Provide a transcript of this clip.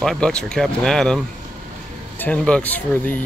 $5 for Captain Atom. $10 for the